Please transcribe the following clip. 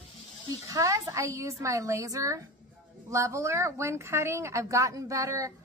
Because I use my laser leveler when cutting, I've gotten better.